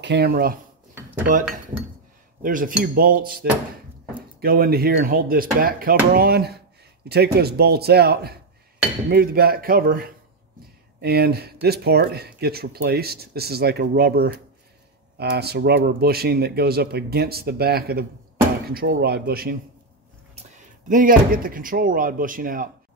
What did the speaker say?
Camera, but there's a few bolts that go into here and hold this back cover on. You take those bolts out, remove the back cover, and this part gets replaced. This is like a rubber, it's a rubber bushing that goes up against the back of the control rod bushing. But then you got to get the control rod bushing out.